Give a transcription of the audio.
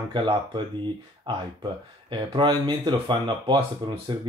Manca l'app di Hype. Probabilmente lo fanno apposta per un servizio.